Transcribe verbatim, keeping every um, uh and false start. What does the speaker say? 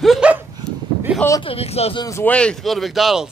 He honked at me because I was in his way to go to McDonald's.